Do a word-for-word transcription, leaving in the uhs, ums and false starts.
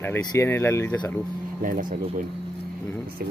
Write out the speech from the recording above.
La ley cien es la ley de salud. La de la salud, bueno. Uh-huh.